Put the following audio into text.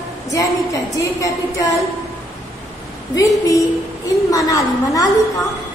Jenny का J capital, will be in Manali, Manali का।